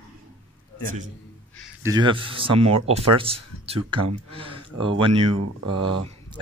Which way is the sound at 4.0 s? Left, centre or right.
Right.